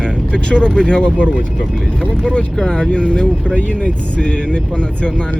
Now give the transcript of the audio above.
Так що робить Голобородько, блядь? Голобородько, він не українець, не по національності.